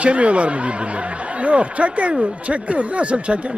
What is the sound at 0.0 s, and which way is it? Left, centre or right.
Speech, right.